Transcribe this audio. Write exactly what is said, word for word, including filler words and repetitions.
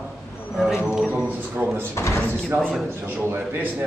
Э, Вот он скромно стеснялся, тяжелая песня.